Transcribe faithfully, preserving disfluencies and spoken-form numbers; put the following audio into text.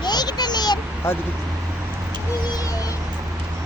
Nereye gidelim? Hadi git.